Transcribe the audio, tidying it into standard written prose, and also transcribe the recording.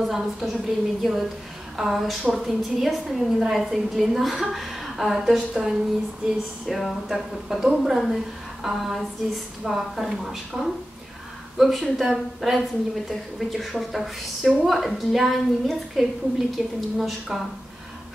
Но в то же время делают шорты интересными. Мне нравится их длина, то, что они здесь вот так вот подобраны, здесь два кармашка. В общем-то, нравится мне в этих шортах все. Для немецкой публики это немножко